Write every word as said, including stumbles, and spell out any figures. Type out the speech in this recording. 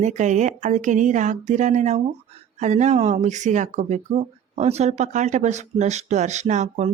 ಕೈಗೆ ಅದಕ್ಕೆ ನೀರು ಹಾಕ್ದಿರಾನೆ ನಾವು ಅದನ್ನು ಮಿಕ್ಸಿಗೆ ಹಾಕ್ಕೋಬೇಕು. ಒಂದು ಸ್ವಲ್ಪ ಕಾಲು ಟೇಬಲ್ ಸ್ಪೂನಷ್ಟು ಅರಿಶಿನ ಹಾಕ್ಕೊಂಡು.